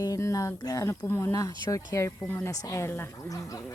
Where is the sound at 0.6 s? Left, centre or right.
Left.